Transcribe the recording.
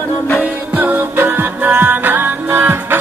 Make up right now, nah, nah.